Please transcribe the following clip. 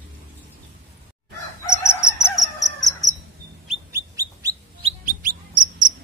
(no speech)